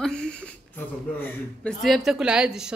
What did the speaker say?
بس هي بتاكل عادي.